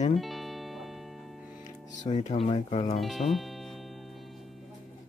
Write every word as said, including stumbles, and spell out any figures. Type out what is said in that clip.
सोही ठाउँमा कहलाउँछौँ।